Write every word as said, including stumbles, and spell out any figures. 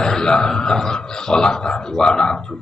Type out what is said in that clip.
Illa anta khalaqtani wa ana abduka.